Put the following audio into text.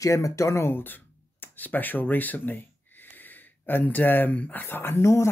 Jane McDonald special recently, and I thought, I know